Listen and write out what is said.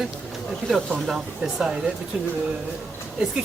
Platon'dan vesaire bütün eski.